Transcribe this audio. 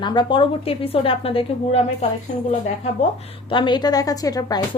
আমরা পরবর্তী এপিসোডে আপনাদেরকে হুরামের কালেকশনগুলো দেখাবো। তো আমি এটা দেখাচ্ছি, এটার প্রাইস।